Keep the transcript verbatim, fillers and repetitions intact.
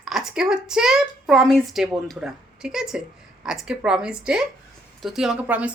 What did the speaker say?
আজকে হচ্ছে promise day বন্ধুরা, ঠিক আছে? আজকে প্রমিস ডে, তো তুই আমাকে প্রমিস।